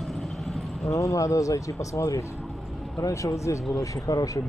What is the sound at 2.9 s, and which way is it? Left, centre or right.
Speech, left.